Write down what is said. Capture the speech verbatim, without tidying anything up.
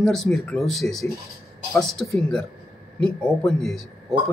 Fingers మీరు close చేసి first ఫింగర్ని open చేసి ఓపెన్.